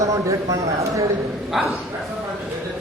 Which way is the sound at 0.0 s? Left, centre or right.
Right.